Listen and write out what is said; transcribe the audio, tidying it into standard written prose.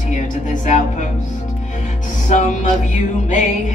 Here to this outpost. Some of you may